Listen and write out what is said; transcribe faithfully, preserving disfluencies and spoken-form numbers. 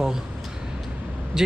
Dzień.